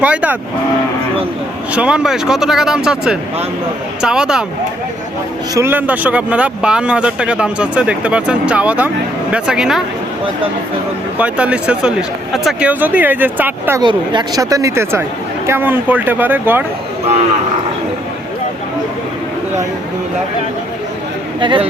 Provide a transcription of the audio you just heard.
কয় দাঁত? সমান বয়স। কত টাকা দাম চাচ্ছেন? চাওয়া দাম শুনলেন দর্শক আপনারা, 52,000 টাকা দাম চাচ্ছে, দেখতে পাচ্ছেন চাওয়া দাম। বেচা কিনা 45-46। আচ্ছা, কেউ যদি এই যে চারটা গরু একসাথে নিতে চায় কেমন পড়তে পারে গড়?